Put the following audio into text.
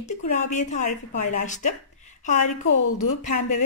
Kurabiye tarifi paylaştım. Harika oldu. Pembe ve